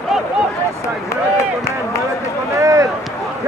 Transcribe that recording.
Muévete con él, muévete con él.